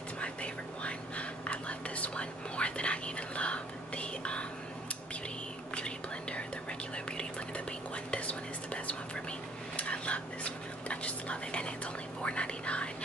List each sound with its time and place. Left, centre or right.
0.2 s whispering: left
5.8 s whispering: left